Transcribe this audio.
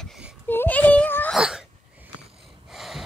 Video.